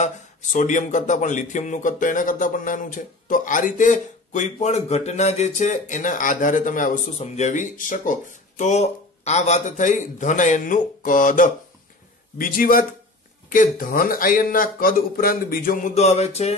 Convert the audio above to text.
Sodium કરતા પણ લિથિયમનું કદ તો એના કરતા પણ નાનું છે. તો આ રીતે કોઈ પણ ઘટના જે છે એના આધારે તમે આ વસ્તુ સમજાવી શકો. તો આ વાત થઈ ધન આયનનું કદ. બીજી વાત કે ધન આયનના કદ ઉપરાંત બીજો મુદ્દો આવે છે.